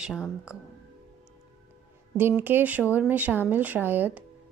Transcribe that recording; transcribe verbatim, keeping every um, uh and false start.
शाम को। दिन के शोर में शामिल शायद।